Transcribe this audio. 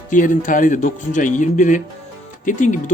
Diğerinin tarihi de 9. ayın 21'i. Dediğim gibi.